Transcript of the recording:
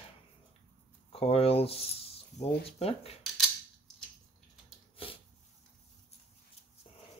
Coils bolts back.